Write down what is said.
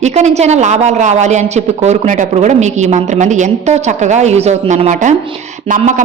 ఇక నుంచైనా లాభాలు రావాలి అని చెప్పి కోరుకునేటప్పుడు కూడా మీకు ఈ మంత్రం అనేది ఎంతో చక్కగా యూజ్ అవుతుంది అనమాట. నమ్మకం.